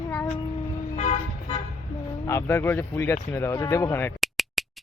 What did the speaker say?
আবদার করেছে ফুল গাছ কিনে দেওয়া, দেবো খানে।